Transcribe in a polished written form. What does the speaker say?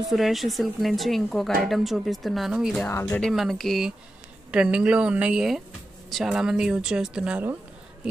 Suresh silk నుంచి ఇంకొక item చూపిస్తున్నాను. ఇది ఆల్రెడీ మనకి ట్రెండింగ్లో ఉన్నాయే, చాలామంది యూజ్ చేస్తున్నారు.